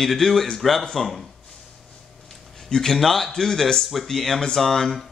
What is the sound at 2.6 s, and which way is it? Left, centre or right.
A man's voice, centre.